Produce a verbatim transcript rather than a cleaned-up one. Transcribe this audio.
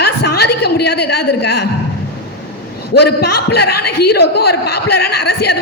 சாதிக்க முடியாத ஏதாவது இருக்கா? ஒரு பாப்புலரான ஹீரோக்கும் ஒரு பாப்புலரான அரசியல்.